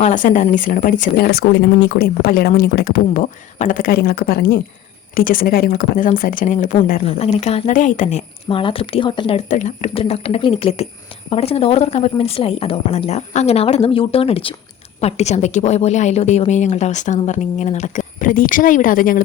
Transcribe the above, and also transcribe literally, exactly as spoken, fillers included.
Mala cent ആന്റണീസിലാണ് പഠിച്ചത്. ഞങ്ങളുടെ സ്കൂളിൻ്റെ മുന്നിൽ കൂടെയും പള്ളിയുടെ മുന്നിൽ കൂടെയൊക്കെ പോകുമ്പോൾ പണ്ടത്തെ കാര്യങ്ങളൊക്കെ പറഞ്ഞ്, ടീച്ചേഴ്സിൻ്റെ കാര്യങ്ങളൊക്കെ പറഞ്ഞ് സംസാരിച്ചാണ് ഞങ്ങൾ പോകുണ്ടായിരുന്നത്. അങ്ങനെ കാൽനടയായി തന്നെ മാള തൃപ്തി ഹോട്ടലിൻ്റെ അടുത്തുള്ള രുദ്രൻ ഡോക്ടറിൻ്റെ ക്ലിനിക്കിലെത്തി. അപ്പോൾ അവിടെ ചെന്ന് ഡോർ തുറക്കാൻ പോയപ്പോൾ മനസ്സിലായി അത് ഓപ്പൺ അല്ല. അങ്ങനെ അവിടെ നിന്നും യു ടേൺ അടിച്ചു. പട്ടി ചന്തയ്ക്ക് പോയ പോലെ ആയല്ലോ ദൈവമേ ഞങ്ങളുടെ അവസ്ഥ എന്ന് പറഞ്ഞ് ഇങ്ങനെ നടക്കുക. പ്രതീക്ഷ കൈവിടാതെ ഞങ്ങൾ.